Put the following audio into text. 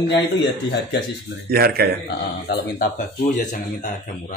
Itu ya di harga sih sebenarnya. Ya harga ya. Kalau minta bagus ya jangan minta harga murah.